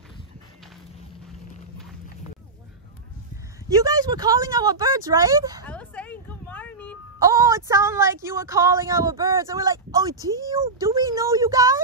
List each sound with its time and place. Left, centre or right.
3.6 s speech: centre
5.7 s a sound: centre
7.2 s a woman's voice: centre